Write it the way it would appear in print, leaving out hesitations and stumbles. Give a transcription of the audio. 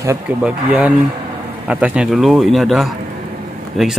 Lihat ke bagian atasnya dulu, ini ada.